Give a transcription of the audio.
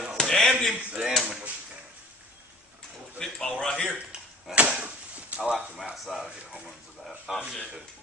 Jammed him. Jammed me. Pitfall right here. I like them outside. I hit home runs with that. Opposite too.